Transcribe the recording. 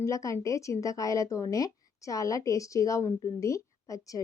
పండ్ల కంటే చింతకాయలతోనే చాలా టేస్టీగా ఉంటుంది పచ్చడి.